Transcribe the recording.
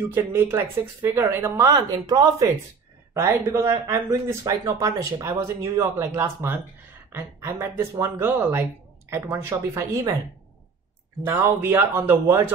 You can make like six figure in a month in profits, right? Because I'm doing this right now partnership. I was in New York like last month and I met this one girl like at one Shopify event. Now we are on the verge.